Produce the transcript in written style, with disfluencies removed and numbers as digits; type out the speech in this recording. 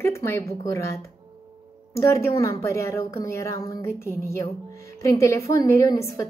Cât m-ai bucurat! Doar de una îmi părea rău că nu eram lângă tine eu. Prin telefon mereu ne sfătuiam.